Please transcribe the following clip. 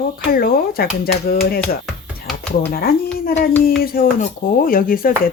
칼로 자근자근해서 자, 앞으로 나란히 나란히 세워놓고 여기 썰 때.